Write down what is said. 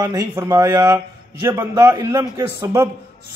नहीं फरमाया। ये बंदा इल्म के सबब।